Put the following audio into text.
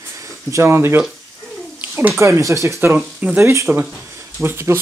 Сначала надо ее руками со всех сторон надавить, чтобы выступил.